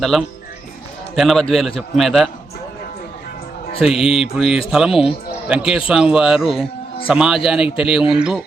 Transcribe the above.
మండలం పెన్నబద్వేలు చెప్పు మీద ఇప్పుడు ఈ స్థలము వెంకయ్య స్వామి వారు సమాజానికి తెలియముందు